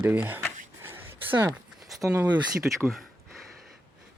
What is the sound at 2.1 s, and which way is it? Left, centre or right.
Speech, right.